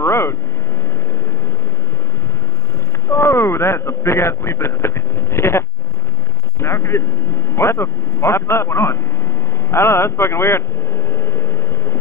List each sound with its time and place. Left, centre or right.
0.0 s vehicle: left
3.1 s a man's voice: left
11.1 s vehicle: left